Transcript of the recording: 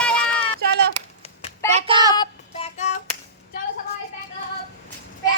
চলো। Pack up. Pack up. চলো সবাই, প্যাক আপ।